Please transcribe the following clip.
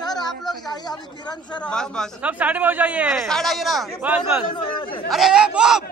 Sir, आप लोग जाइए अभी, किरण सर. बस बस. सब साइड में हो जाइए. साइड आइए ना. बस बस. अरे ए बॉब.